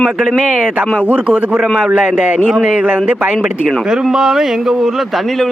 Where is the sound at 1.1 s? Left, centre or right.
Right.